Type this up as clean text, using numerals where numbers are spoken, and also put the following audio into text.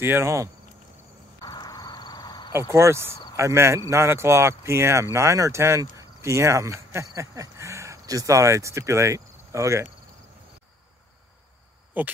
See you at home. Of course, I meant 9 o'clock p.m., 9 or 10 p.m. Just thought I'd stipulate. Okay.